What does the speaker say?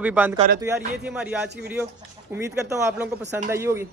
भी बंद कर रहा है। तो यार ये थी हमारी आज की वीडियो, उम्मीद करता हूँ आप लोगों को पसंद आई होगी।